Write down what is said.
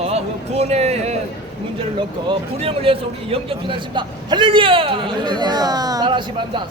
구원의 문제를 놓고 불영을 위해서 우리 영접 기도하십니다. 할렐루야! 할렐루야. 따라하시기 바랍니다.